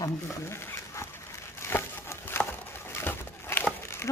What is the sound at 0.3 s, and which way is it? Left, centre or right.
Dog, left.